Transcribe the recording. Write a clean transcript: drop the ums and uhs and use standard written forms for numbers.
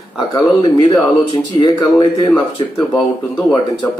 ఆ కళల్ని మీరే ఆలోచించి ఏ కళలైతే నాకు చెప్తే బాగుంటుందో వాటిని చెప్ప.